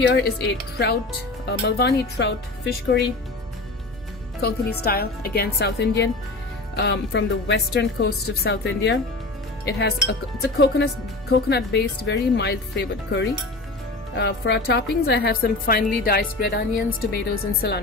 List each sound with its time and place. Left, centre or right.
1.5 s speech: left
4.4 s a woman's voice: left